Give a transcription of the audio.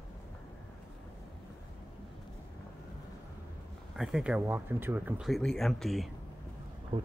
I think I walked into a completely empty hotel.